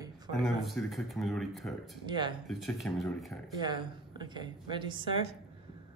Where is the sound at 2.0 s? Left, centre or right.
Centre.